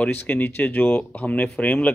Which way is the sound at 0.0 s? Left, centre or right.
Left.